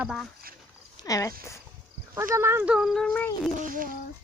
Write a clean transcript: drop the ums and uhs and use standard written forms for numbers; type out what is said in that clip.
Baba. Evet. O zaman dondurma yiyoruz.